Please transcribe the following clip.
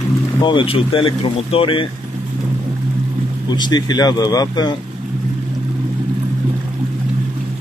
Повече от електромотори, почти 1000 вата.